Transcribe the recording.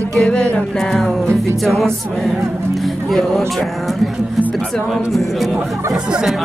Give it up now. If you don't swim, you'll drown. But don't move.